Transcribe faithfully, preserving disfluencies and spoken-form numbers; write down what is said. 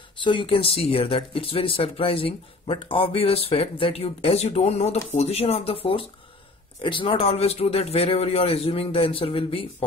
So you can see here that it's very surprising but obvious fact that you, as you don't know the position of the force, it's not always true that wherever you are assuming the answer will be.